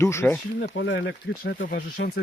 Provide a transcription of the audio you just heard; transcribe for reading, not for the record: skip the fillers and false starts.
Duszę. Jest silne pole elektryczne towarzyszące.